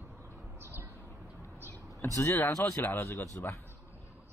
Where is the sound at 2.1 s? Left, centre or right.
Left.